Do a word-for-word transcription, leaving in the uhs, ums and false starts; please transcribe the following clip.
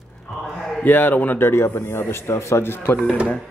Yeah, I don't wanna dirty up any other stuff, so I just put it in there.